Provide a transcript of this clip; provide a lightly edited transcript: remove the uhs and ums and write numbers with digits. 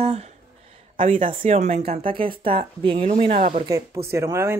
Habitación, me encanta que está bien iluminada porque pusieron una ventana.